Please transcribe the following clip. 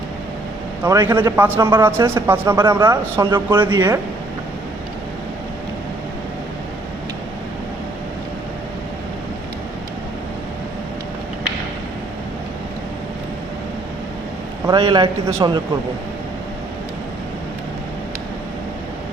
আমরা এখানে যে 5 নাম্বার আছে সে 5 নাম্বারে আমরা সংযোগ করে দিয়ে আমরা এই লাইটটিতে সংযোগ করব।